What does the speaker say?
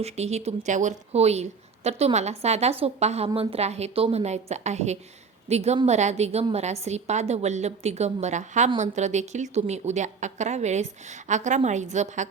दृष्टी ही तुमच्यावर होईल. तर तुम्हाला साधा सोपा हा मंत्र आहे तो म्हणायचा आहे, दिगंबरा दिगंबरा श्रीपाद वल्लभ दिगंबरा. हा मंत्र देखील तुम्ही उद्या 11 वेळेस 11 माळी जप हा.